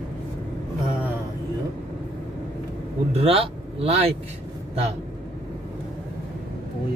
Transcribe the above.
Nah, iya. Udra like tah. Oh.